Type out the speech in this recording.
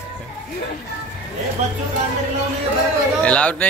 बच्चों का अंदर अलाउड नहीं।